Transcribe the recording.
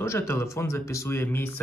Тоже телефон zapisuje miejsce.